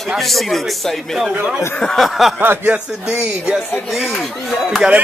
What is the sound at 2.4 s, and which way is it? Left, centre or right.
Speech, right.